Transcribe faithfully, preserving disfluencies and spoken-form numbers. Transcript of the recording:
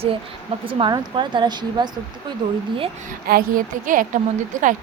যে বা কিছু মানত করে, তারা শিব আর শক্তিকে ওই দড়ি দিয়ে এক ইয়ে থেকে একটা মন্দির থেকে।